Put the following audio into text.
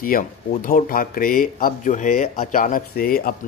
CM Uddhav Thackeray अब जो है अचानक से अपने।